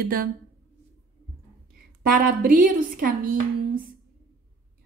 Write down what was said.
Para abrir os caminhos.